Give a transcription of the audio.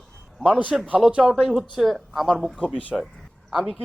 মানুষের ভালো চাওয়াটাই হচ্ছে আমার মুখ্য বিষয়। আমি কি